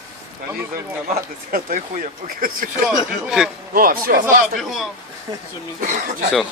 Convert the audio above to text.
Та лізе обніматися, а той хуя покажи. Все, бігом. Ну, все. Показав, бігом. Все.